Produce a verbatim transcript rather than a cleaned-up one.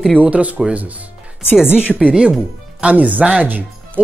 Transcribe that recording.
Entre outras coisas. Se existe perigo, amizade.